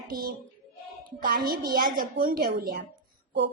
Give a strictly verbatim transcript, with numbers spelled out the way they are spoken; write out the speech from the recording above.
काही बिया जपून ठेवल्या.